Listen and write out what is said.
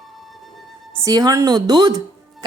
સિંહણનું દૂધ?